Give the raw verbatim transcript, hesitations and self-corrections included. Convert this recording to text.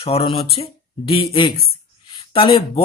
সরণ হচ্ছে ডিএক্স। তাহলে।